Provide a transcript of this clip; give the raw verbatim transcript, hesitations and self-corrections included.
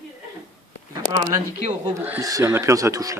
Il va falloir l'indiquer au robot. Ici, en appuyant sur la touche là.